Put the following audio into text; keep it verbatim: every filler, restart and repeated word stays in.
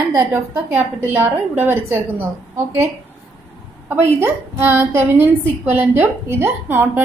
That of the capital R ഇവിടെ വരച്ചേക്കുന്നത്. Okay, അപ്പോൾ ഇത് തെവനിൻസ് ഇക്വലൻറ്റും ഇത് നോർട്ടൺ.